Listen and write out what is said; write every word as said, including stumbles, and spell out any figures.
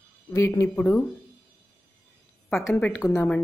వీటిని ఇప్పుడు పక్కన పెట్టుకుందామండి.